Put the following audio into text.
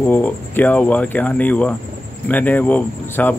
वो क्या हुआ क्या नहीं हुआ। मैंने वो साहब।